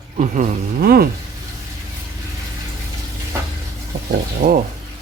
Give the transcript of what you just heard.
อือหือ โอ้โห